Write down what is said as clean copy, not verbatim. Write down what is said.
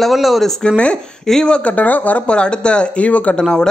லெவலில் ஒரு ஸ்கின்னு ஈவோ கட்டணம் வரப்போகிற அடுத்த ஈவோ கட்டணாவோட.